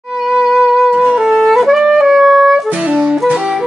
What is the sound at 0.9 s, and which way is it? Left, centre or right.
Music, centre.